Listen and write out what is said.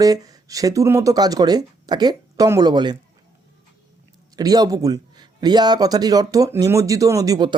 সেতুর মতো কাজ করে তাকে টম্বলো বলে। রিয়া উপকূল। রিয়া কথাটির অর্থ নিমজ্জিত নদী উপত্যকা।